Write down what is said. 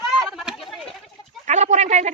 কাদা পরে উঠাই।